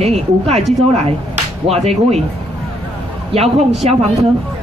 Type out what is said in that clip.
便宜，有价这组来，偌济钱？遥控消防车。